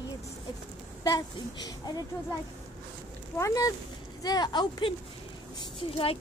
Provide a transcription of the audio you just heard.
It's bathroom, and it was like one of the open, like.